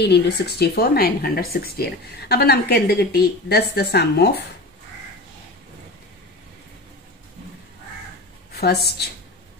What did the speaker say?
Into 64 960 ആണ്. അപ്പം നമുക്ക് എന്ത് കിട്ടി? Thus the sum of first